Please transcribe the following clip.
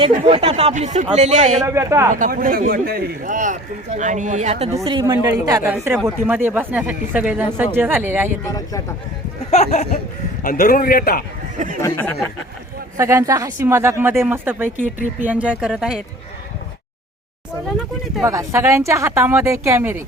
एक बोट आता आपली सुटलेली आहे, बघा पुढे गेली. आणि आता दुसरी मंडळी इथे आता दुसऱ्या बोटीमध्ये बसण्यासाठी सगळेजण सज्ज झालेले आहेत. आणि धरून रेटा. सगळ्यांचा हशी मजाक मध्ये मस्तपैकी ट्रिप एन्जॉय करत आहेत. बघा, सगळ्यांच्या हातामध्ये कॅमेरे.